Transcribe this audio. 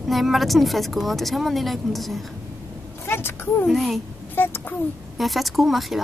Nee, maar dat is niet vet cool. Het is helemaal niet leuk om te zeggen. Vet cool. Nee. Vet cool. Ja, vet cool mag je wel.